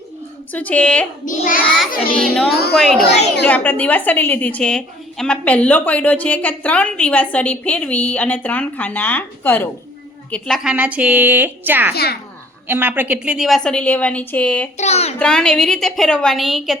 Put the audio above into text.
શું છે? દીવાસળીનો કોયડો. જો આપણે દીવાસળી લીધી છે, એમાં પહેલો કોયડો છે કે ત્રણ દીવાસળી ફેરવી અને ત્રણ ખાના કરો. કેટલા ખાના છે? ચાર. એમાં આપણે કેટલી દીવાસળી લેવાની છે? ત્રણ. ત્રણ. એવી રીતે ફેરવવાની કે.